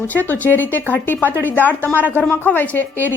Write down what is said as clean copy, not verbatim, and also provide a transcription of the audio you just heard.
છે. તો જે રીતે ઘાટી પાતળી દાળ તમારા ઘરમાં ખવાય છે એ.